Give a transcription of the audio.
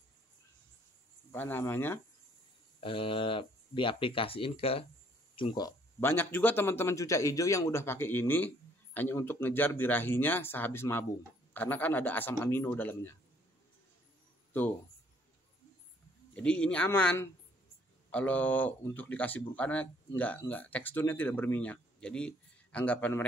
Apa namanya? Diaplikasiin ke cungkok. Banyak juga teman-teman cucak hijau yang udah pakai ini hanya untuk ngejar birahinya sehabis mabung. Karena kan ada asam amino dalamnya. Tuh. Jadi ini aman. Kalau untuk dikasih buruk karena nggak teksturnya tidak berminyak. Jadi anggapan mereka.